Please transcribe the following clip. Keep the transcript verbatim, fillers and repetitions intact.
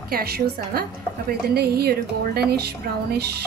Cashews ആണ്. അപ്പോൾ ഇതിന്റെ ഈ ഒരു ഗോൾഡനിഷ് ബ്രൗണിഷ്.